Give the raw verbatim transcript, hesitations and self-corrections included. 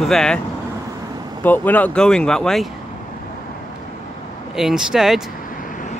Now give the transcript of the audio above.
There, but we're not going that way. Instead,